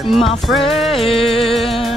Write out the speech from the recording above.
My friend.